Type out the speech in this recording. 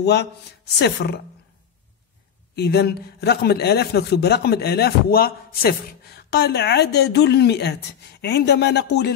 هو 0. إذن رقم الآلاف نكتب رقم الآلاف هو 0. قال عدد المئات، عندما نقول.